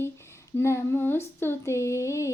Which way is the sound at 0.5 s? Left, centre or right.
Left.